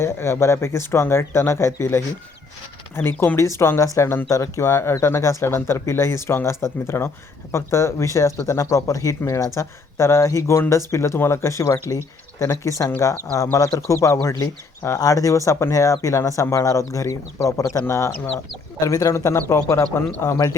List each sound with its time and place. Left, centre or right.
0.0 s speech: left
19.5 s speech: left